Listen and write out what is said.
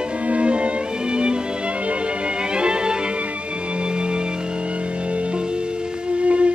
(no speech)